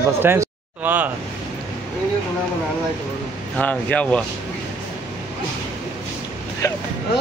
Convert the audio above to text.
बस टाइम। वाह हाँ, क्या हुआ?